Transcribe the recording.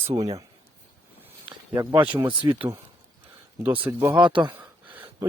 Красуня. Як бачимо, цвіту досить багато. Ну,